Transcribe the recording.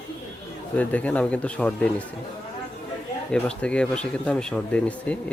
তো দেখেন আমি কিন্তু শর্ট দিয়ে নিছি, এপাশ থেকে এপাশে কিন্তু আমি শর্ট দিয়ে নিচ্ছি।